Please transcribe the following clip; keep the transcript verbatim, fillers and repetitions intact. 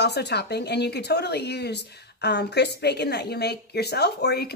Also topping, and you could totally use um, crisp bacon that you make yourself, or you can